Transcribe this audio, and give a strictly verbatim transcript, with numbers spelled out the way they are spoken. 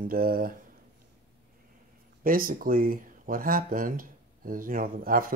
And uh, basically what happened is, you know, after